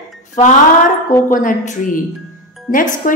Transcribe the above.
Far coconut tree. Next question.